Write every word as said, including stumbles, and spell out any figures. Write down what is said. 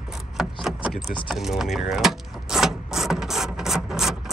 So let's get this ten millimeter out.